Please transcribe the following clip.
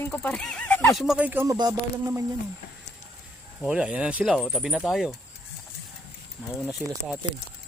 Ko pa rin. Ay, sumakay ka, mababa lang naman yan eh. Oh, ayan na sila, oh, tabi na tayo. Mauna sila sa atin.